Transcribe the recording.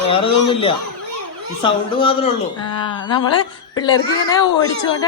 വേറെ ഒന്നുമില്ല, ഈ സൗണ്ട് മാത്രമേ ഉള്ളൂ. നമ്മള് പിള്ളേർക്ക് ഇങ്ങനെ ഓടിച്ചുകൊണ്ട്.